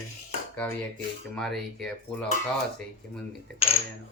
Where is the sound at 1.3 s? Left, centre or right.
Centre.